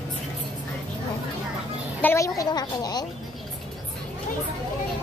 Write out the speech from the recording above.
Dalawa yung kinuha ko niyan.